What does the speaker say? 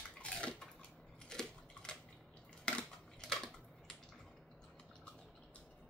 (no speech)